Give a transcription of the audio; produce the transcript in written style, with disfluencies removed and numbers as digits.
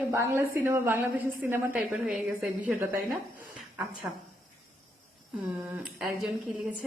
Bangla cinema বাংলাদেশের cinema টাইপের হয়ে গেছে এই বিষয়টা, তাই না? আচ্ছা, একজন কি লিখেছে?